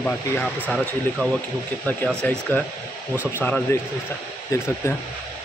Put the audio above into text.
बाकी यहाँ पे सारा चीज़ लिखा हुआ कि वो कितना क्या साइज़ का है, वो सब सारा देख सकते हैं।